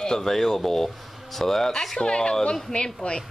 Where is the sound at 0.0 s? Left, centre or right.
Centre.